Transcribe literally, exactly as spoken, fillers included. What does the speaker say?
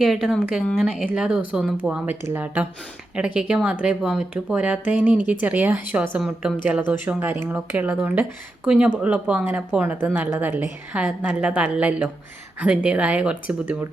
ആയിട്ട് നമുക്ക് എങ്ങനെ എല്ലാ ദിവസവും ഒന്നും പോകാൻ പറ്റില്ല കേട്ടോ. ഇടയ്ക്കൊക്കെ മാത്രമേ പോകാൻ പറ്റൂ. പോരാത്തതിന് എനിക്ക് ചെറിയ ശ്വാസം മുട്ടും ജലദോഷവും കാര്യങ്ങളൊക്കെ ഉള്ളതുകൊണ്ട് കുഞ്ഞുള്ളപ്പോൾ അങ്ങനെ പോണത് നല്ലതല്ലേ, നല്ലതല്ലല്ലോ. അതിൻ്റേതായ കുറച്ച് ബുദ്ധിമുട്ട്.